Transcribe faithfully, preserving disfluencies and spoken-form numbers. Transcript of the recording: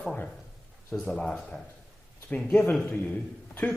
For him, says the last text. It's been given to you to